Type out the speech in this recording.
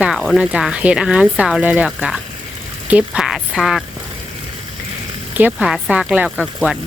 ช้าเนาะจ้ะเฮ็ดอาหารเช้าแล้วแล้วก็ เก็บผ้าซัก เก็บผ้าซักแล้วก็กวาด